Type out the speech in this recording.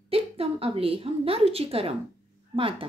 तिक्तम अवलेहम न रुचिकरम। माता।